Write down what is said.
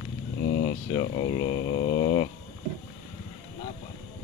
Masya Allah. Kenapa?